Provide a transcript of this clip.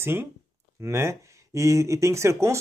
Assim, né? E tem que ser